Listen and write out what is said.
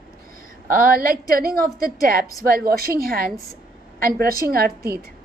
Like turning off the taps while washing hands and brushing our teeth.